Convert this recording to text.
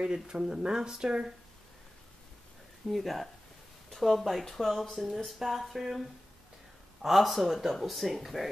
From the master. You got 12 by 12s in this bathroom. Also a double sink, very